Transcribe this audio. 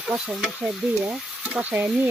কষায় মশাই দিয়ে কষায় নিয়ে।